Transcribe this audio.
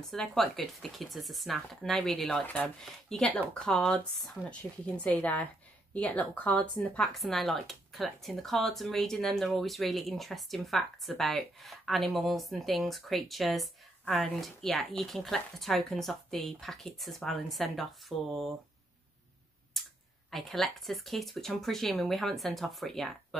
So they're quite good for the kids as a snack, and they really like them. You get little cards. I'm not sure if you can see there. You get little cards in the packs, and they like collecting the cards and reading them. They're always really interesting facts about animals and things, creatures. And yeah, you can collect the tokens off the packets as well and send off for a collector's kit, which I'm presuming we haven't sent off for it yet, but